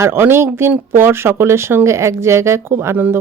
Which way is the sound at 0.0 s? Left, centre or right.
Right.